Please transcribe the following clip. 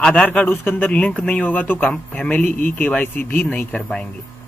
आधार card उसके अंदर link नहीं होगा तो हम फैमिली eKYC भी नहीं कर पाएंगे।